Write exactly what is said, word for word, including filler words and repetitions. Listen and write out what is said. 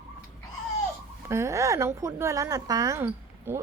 เออ น้องพูดด้วยแล้วนะตัง